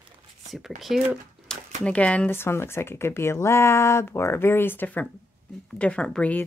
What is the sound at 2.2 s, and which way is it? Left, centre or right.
Speech, left.